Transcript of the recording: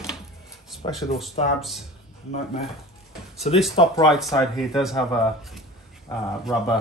Especially those stabs, nightmare. So this top right side here does have a rubber.